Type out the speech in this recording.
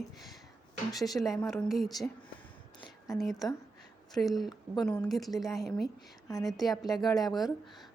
अशी शिलाई मारून घ्यायची. आणि इथं फ्रिल बनवून घेतलेली आहे मी आणि ती आपल्या गळ्यावर.